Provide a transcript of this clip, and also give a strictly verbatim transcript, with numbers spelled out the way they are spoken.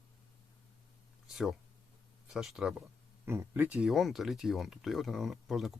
Все. Все, що треба. Ну, літій іон — це літій іон. Тобто його можна.